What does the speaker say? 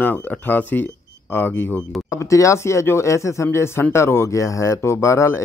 88 आ गई होगी। अब 83 है जो ऐसे समझे सेंटर हो गया है। तो बहरहाल।